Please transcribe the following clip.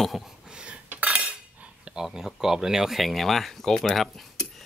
ออกแนวกรอบหรือแนวแข็งเนี่ยมาโก๊กเลยครับ